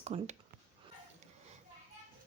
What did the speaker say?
చేసుకోండి.